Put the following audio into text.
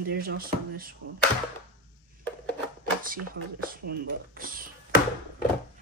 There's also this one. Let's see how this one looks.